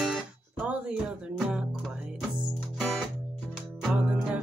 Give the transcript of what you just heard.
All the other not quites, all the never.